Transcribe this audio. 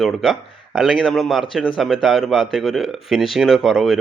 കൊടുക്കുക. അല്ലെങ്കിൽ നമ്മൾ മറിച്ചിടുന്ന സമയത്ത് ആ ഒരു ഭാഗത്തേക്കൊരു ഫിനിഷിങ്ങിന് കുറവ് വരും.